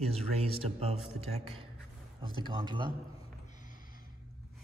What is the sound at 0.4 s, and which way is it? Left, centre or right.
Speech, centre.